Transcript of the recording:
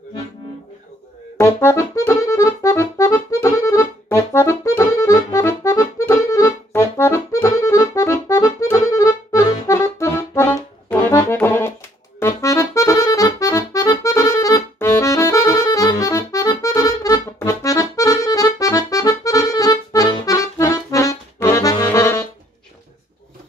(no speech)